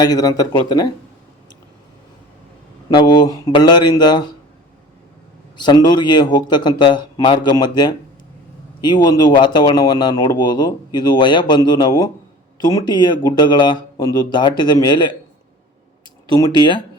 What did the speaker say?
ಚೆನ್ನಾಗಿದ್ರ ಅಂತ ಅನ್ಕೊಳ್ತೇನೆ. ನಾವು ಬಳ್ಳಾರಿಯಿಂದ ಸಂಡೂರಿಗೆ ಹೋಗ್ತಕ್ಕಂಥ ಮಾರ್ಗ ಮಧ್ಯೆ ಈ ಒಂದು ವಾತಾವರಣವನ್ನು ನೋಡ್ಬೋದು. ಇದು ವಯ ಬಂದು ನಾವು ತುಮಟಿಯ ಗುಡ್ಡಗಳ ಒಂದು ದಾಟಿದ ಮೇಲೆ ತುಮಟಿಯ.